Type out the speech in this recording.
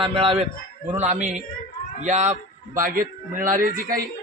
मिळावेत म्हणून आम्ही या बागेत मिळणारे जी काही.